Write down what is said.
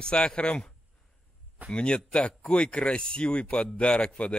Сахаром мне такой красивый подарок подарил.